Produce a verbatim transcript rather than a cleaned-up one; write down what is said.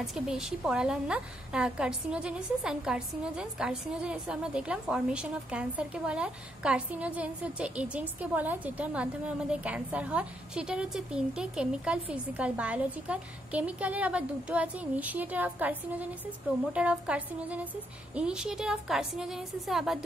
আজকে বেশি পড়ালাম না। Carcinogenesis and carcinogens. Carcinogenesis আমরা দেখলাম ফরমেশন অফ ক্যান্সারকে বলা হয়, কার্সিনোজেন্স হচ্ছে এজেন্টসকে বলা হয় যেটার মাধ্যমে আমাদের ক্যান্সার হয়। সেটার হচ্ছে তিনটে, chemical, physical, biological. কেমিক্যালের আবার দুটো আছে, initiator of carcinogenesis, promoter of carcinogenesis. Initiator of কার্সিনোজেনেসিসে আবার।